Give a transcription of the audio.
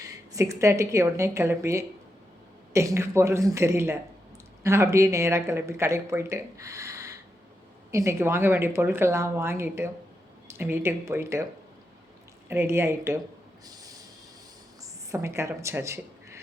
6:30க்கு உடனே கிளம்பி எங்கே போகிறதுன்னு தெரியல. அப்படியே நேராக கிளம்பி கடைக்கு போயிட்டு இன்றைக்கி வாங்க வேண்டிய பொருட்கள்லாம் வாங்கிட்டு வீட்டுக்கு போயிட்டு ரெடி ஆகிட்டு சமைக்க ஆரம்பித்தாச்சு.